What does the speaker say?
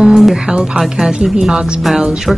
Your health, podcast, TV, dogs, files, short.